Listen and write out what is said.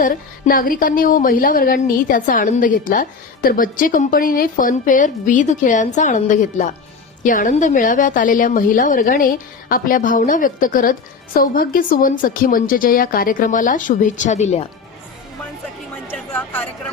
नागरिकांनी व महिला वर्गांनी त्याचा आनंद घेतला, तर बच्चे कंपनीने फन फेअर विविध खेळांचा आनंद घेतला. या आनंद मेळाव्यात आलेल्या महिला वर्गाने आपल्या भावना व्यक्त करत सौभाग्य सुमन सखी मंचच्या या कार्यक्रमाला शुभेच्छा दिल्या. सुमन सखी मंचाचा कार्यक्रम.